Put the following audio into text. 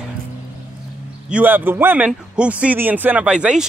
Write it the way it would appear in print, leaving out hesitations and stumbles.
You have the women who see the incentivization.